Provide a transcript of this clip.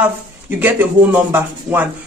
You get a whole number 1.